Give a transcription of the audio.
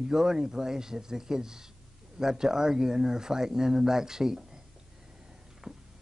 Go any place if the kids got to arguing or fighting in the back seat.